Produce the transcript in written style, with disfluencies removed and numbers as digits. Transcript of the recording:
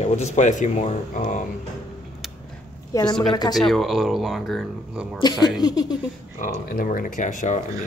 Yeah, we'll just play a few more. just to Yeah, then we're gonna cash out. make the video a little longer and a little more exciting. And then we're gonna cash out. I mean.